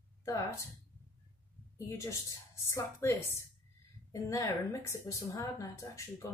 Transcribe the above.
That you just slap this in there and mix it with some hardener. It's actually gone.